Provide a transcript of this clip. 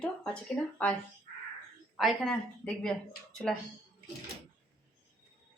তো আছে কিনা, আয় আয় এখানে আয়, দেখবি আয়, চলে আয়।